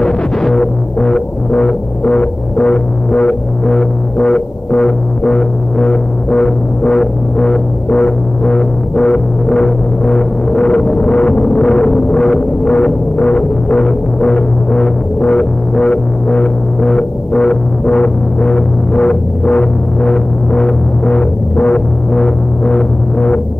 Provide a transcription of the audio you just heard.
(no speech)